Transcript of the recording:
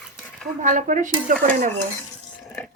খুব ভালো করে সিদ্ধ করে নেব।